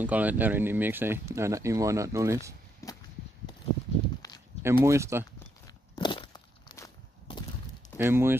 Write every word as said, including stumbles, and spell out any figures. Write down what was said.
Kalenteri, niin miksei näinä Ivana tulisi. En muista. En muista.